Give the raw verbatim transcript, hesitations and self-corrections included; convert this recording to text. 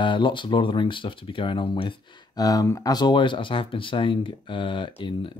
Uh, lots of Lord of the Rings stuff to be going on with. Um, as always, as I have been saying uh, in